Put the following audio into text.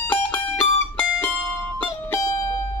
(no speech)